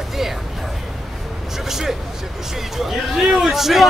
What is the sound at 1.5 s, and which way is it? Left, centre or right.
A man's voice, centre.